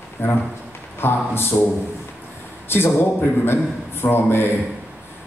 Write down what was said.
You know, heart and soul. She's a Warlpiri woman from